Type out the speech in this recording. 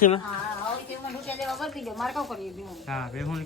હા, હવે તે રૂપિયા દેવા કરી દીધો, મારે કાં કરીએ ભીહું? હા, ભેહું.